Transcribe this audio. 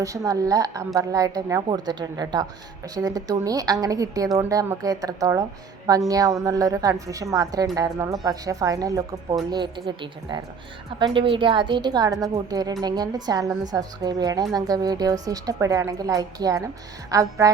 നല്ല അമ്പർലായിട്ട് തന്നെ കൊടുത്തിട്ടുണ്ട് കേട്ടോ. പക്ഷേ ഇതിന്റെ തുണി അങ്ങനെ കിട്ടിയതുകൊണ്ട് നമുക്ക് എത്രത്തോളം ഭംഗിയാവും എന്നുള്ളൊരു കൺഫ്യൂഷൻ മാത്രമേ ഉണ്ടായിരുന്നുള്ളൂ. പക്ഷേ ഫൈനൽ ലുക്ക് പൊള്ളിയായിട്ട് കിട്ടിയിട്ടുണ്ടായിരുന്നു. അപ്പോൾ എന്റെ വീഡിയോ ആദ്യമായിട്ട് കാണുന്ന കൂട്ടുകാരുണ്ടെങ്കിൽ എന്റെ ചാനലൊന്ന് സബ്സ്ക്രൈബ് ചെയ്യണേ. നിങ്ങൾക്ക് വീഡിയോസ് ഇഷ്ടപ്പെടുകയാണെങ്കിൽ ലൈക്ക് ചെയ്യാനും അഭിപ്രായം.